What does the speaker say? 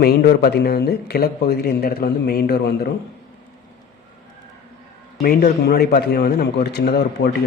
Main door பார்த்தீங்கன்னா வந்து கிழக்கு பகுதியில் இந்த இடத்துல வந்து மெயின் டோர் வந்துடும். மெயின் டோருக்கு முன்னாடி பார்த்தீங்கன்னா வந்து நமக்கு ஒரு சின்னதாக ஒரு போர்ட்டிகோ.